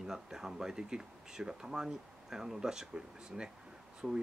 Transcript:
なって販売できる機種がたまに出してくるんですね。そう。